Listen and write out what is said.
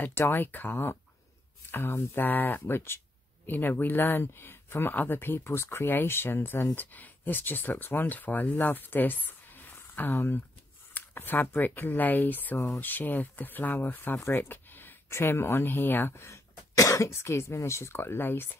die cut there, which, you know, we learn from other people's creations, and this just looks wonderful. I love this fabric lace or sheer the flower fabric trim on here. Excuse me, and she's got lace.